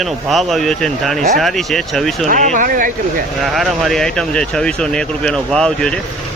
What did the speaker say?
એનો ભાવ આવ્યો છે અને ધાણી સારી છે. 2601. સારી આઈટમ છે. હારામાં હારી આઈટમ છે. 2601 રૂપિયાનો ભાવ થયો છે.